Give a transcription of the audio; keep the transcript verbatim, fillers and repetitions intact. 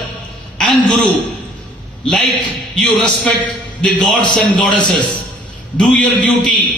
And Guru like you respect the gods and goddesses. Do your duty.